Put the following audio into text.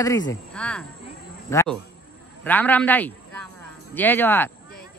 से। हाँ। राम राम दाई। राम राम। जय जोहार। जय।